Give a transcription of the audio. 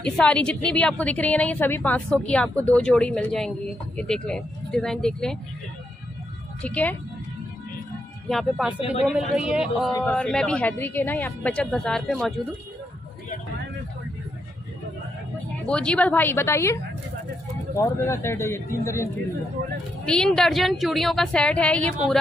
ये सारी जितनी भी आपको दिख रही है ना, ये सभी 500 की आपको दो जोड़ी मिल जाएंगी। ये देख लें, डिज़ाइन देख लें, ठीक है। यहाँ पे 500 की दो मिल रही है। और मैं भी हैदरी के ना यहाँ पे बचत बाज़ार पे मौजूद हूँ। वो जी बस भाई बताइए। 100 रुपये का सेट है ये, 3 दर्जन चूड़ी। 3 दर्जन चूड़ियों का सेट है ये पूरा।